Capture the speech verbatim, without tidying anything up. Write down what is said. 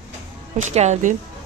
Hoş geldin.